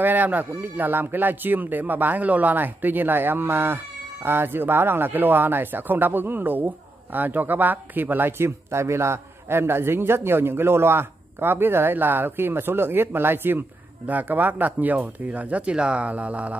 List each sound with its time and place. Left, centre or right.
0.0 s speech: right